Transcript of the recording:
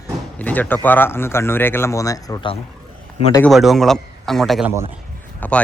ഇത് ചട്ടപ്പാറ അങ്ങ് കണ്ണൂരേക്കെല്ലാം പോകുന്ന റൂട്ടാണ്. ഇങ്ങോട്ടേക്ക് വടുവങ്കുളം അങ്ങോട്ടേക്കെല്ലാം പോകുന്നത്. അപ്പോൾ